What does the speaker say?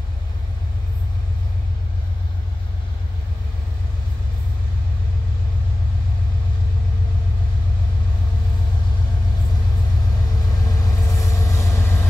(no speech)